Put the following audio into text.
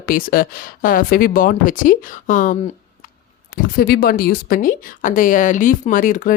Fevi bond வச்சு, Fevi bond use பண்ணி அந்த லீஃப் மாதிரி இருக்கிற.